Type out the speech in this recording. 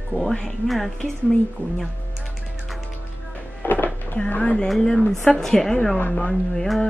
Của hãng Kiss Me của Nhật. Trời ơi, lẹ lên, mình sắp trễ rồi mọi người ơi.